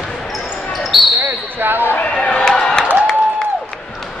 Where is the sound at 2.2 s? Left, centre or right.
Left.